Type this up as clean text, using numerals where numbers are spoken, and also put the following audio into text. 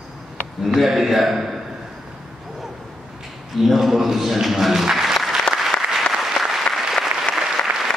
En realidad, y no porque sean malos.